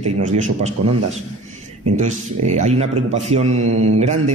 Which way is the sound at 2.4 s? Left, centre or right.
Right.